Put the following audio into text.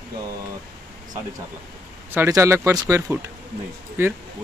4.5 लाख। 4.5 लाख पर square foot? नहीं। फिर?